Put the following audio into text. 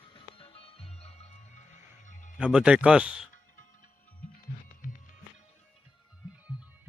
આ બધા કસ.